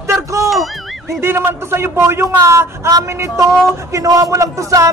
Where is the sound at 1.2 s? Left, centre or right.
Right.